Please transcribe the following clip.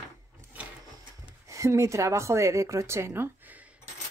Mi trabajo de crochet, ¿no?